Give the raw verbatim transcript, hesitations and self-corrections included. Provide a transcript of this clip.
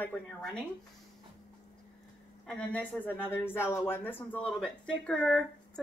Like when you're running. And then this is another Zella one. This one's a little bit thicker. It's